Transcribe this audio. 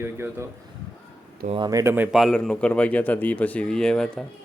ગયો હતો. તો આ મેડમ એ પાર્લરનું કરવા ગયા હતા, દી પછી વી આવ્યા હતા.